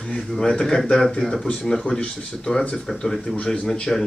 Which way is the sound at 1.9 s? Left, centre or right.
Left.